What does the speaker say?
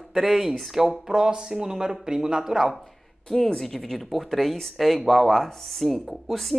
3, que é o próximo número primo natural. 15 dividido por 3 é igual a 5. O 5